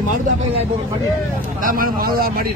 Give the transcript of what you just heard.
මරු දාපන් මඩි. දා මරු මඩි.